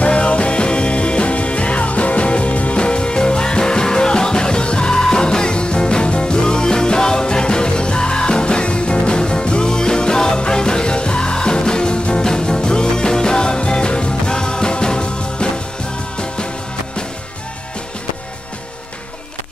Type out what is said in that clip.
Tell me.